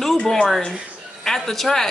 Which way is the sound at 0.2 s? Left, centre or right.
Centre.